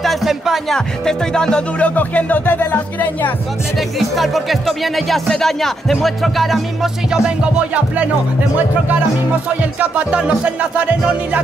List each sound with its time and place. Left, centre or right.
0.0 s music: centre
0.7 s music: centre
1.9 s music: left
3.7 s music: centre
7.2 s music: centre
9.8 s music: centre